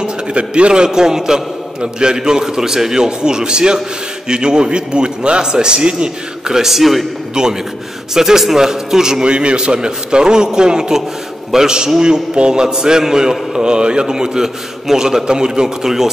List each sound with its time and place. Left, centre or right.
0.0 s a sound: right
0.8 s a man's voice: right
6.5 s a man's voice: centre
7.4 s a man's voice: right
8.1 s a man's voice: centre
9.2 s a man's voice: right
15.8 s a man's voice: centre